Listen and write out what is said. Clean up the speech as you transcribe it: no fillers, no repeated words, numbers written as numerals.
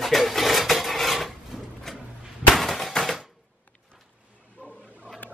Cheers.